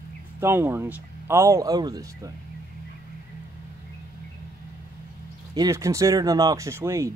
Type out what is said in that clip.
Thorns all over this thing. It is considered a noxious weed.